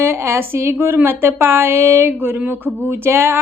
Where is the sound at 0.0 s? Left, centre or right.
Right.